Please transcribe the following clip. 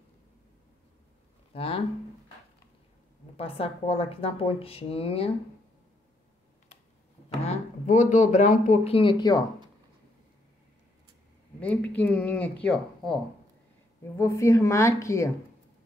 Tá? Vou passar a cola aqui na pontinha. Tá? Vou dobrar um pouquinho aqui, ó. Bem pequenininho aqui, ó, ó. Eu vou firmar aqui, ó.